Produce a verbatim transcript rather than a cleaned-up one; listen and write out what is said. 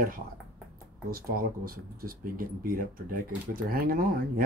Hot. Those follicles have just been getting beat up for decades, but they're hanging on. You